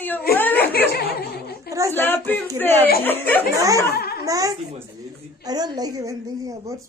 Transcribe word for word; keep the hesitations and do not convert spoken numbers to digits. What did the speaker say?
Hata sitaki kufikiria bill. Next, next. Simu haziwezi. I don't like even thinking about.